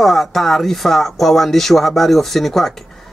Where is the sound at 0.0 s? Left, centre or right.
Centre.